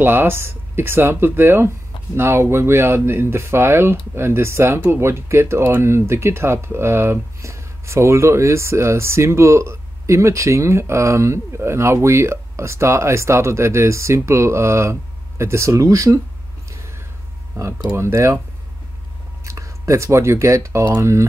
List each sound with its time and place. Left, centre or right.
0.0 s speech: right
17.6 s speech: right
17.9 s speech: right
19.4 s speech: right